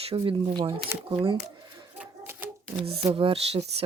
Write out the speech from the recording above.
Що відбувається, коли завершиться?